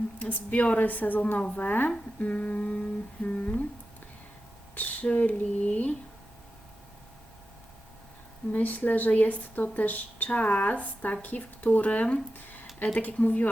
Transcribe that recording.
Zbiory sezonowe. Czyli myślę, że jest to też czas taki, w którym, tak jak mówiłam,